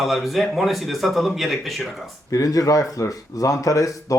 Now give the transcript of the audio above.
Bize. Monesi'yi de satalım, yedekte Şira kalsın. Birinci Rifler, XANTARES.